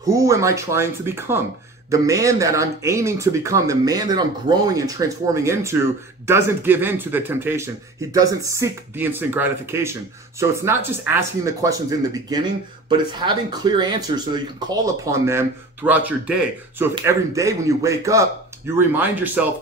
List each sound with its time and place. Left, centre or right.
0.0 s speech: centre